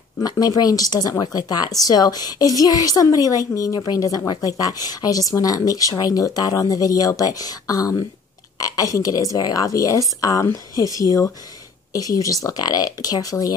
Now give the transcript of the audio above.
My brain just doesn't work like that. So if you're somebody like me and your brain doesn't work like that, I just want to make sure I note that on the video. But I think it is very obvious if you just look at it carefully.